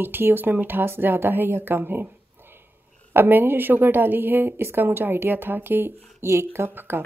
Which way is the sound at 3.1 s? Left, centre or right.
Right.